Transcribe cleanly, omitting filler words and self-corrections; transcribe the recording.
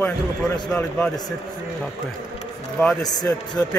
Drugo poluvreme su dali 20, Tako je. 25.